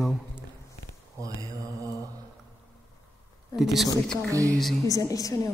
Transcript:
Oh ja. Dit is wel echt crazy. Die zijn echt van.